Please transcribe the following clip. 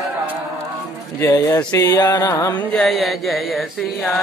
Jai Siya Ram, Jai Jai Siya.